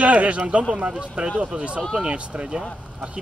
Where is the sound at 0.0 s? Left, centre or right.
Right.